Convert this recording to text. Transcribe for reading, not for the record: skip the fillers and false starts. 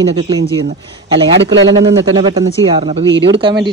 മീനൊക്കെ ക്ലീൻ ചെയ്യുന്നത്. അല്ലെങ്കിൽ അടുക്കളയിൽ തന്നെ നിന്നിട്ട് തന്നെ പെട്ടെന്ന് ചെയ്യാറുണ്ട്. അപ്പോൾ വീഡിയോ എടുക്കാൻ വേണ്ടി.